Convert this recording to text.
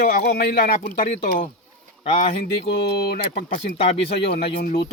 Ako ngayon lang napunta rito, hindi ko na ipagpasintabi sa iyo na yung luto.